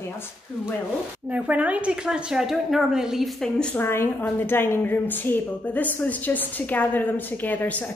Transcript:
Else who will. Now, when I declutter, I don't normally leave things lying on the dining room table, but this was just to gather them together so I